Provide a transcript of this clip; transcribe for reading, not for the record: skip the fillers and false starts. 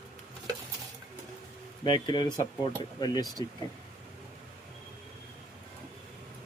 ബാക്കിലൊരു support, വലിയ stick.